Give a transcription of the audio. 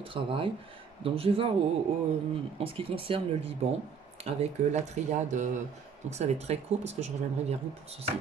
Travail. Donc je vais voir en ce qui concerne le Liban avec la triade. Donc ça va être très court parce que je reviendrai vers vous pour ceci.